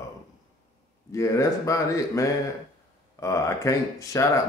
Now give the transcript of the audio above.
Yeah, that's about it, man. I can't shout out.